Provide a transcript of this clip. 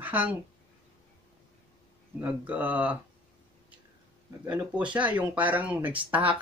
Nag ano po siya, yung parang nag-stuck.